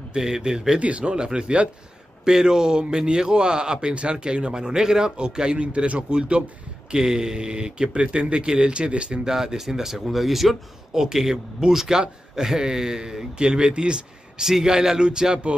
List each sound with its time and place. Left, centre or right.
0.1 s speech: right
0.7 s speech: right
1.1 s speech: right
2.2 s speech: right
9.3 s speech: centre
11.0 s speech: centre
14.4 s speech: centre